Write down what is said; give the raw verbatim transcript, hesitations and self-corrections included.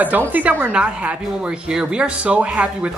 Don't think that we're not happy when we're here. We are so happy with